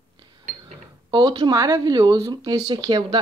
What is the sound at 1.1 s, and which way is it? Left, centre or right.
Speech, right.